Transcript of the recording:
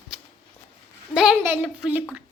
വേണ്ട എന്റെ പുലിക്കുട്ടി.